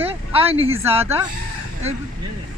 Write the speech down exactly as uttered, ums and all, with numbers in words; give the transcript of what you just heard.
Aynı hizada. E,